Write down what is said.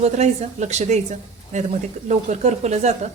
राहायचं, लक्ष द्यायचं, नाही तर मग ते लवकर करपलं जातं.